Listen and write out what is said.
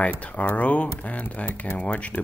Arrow, and I can watch the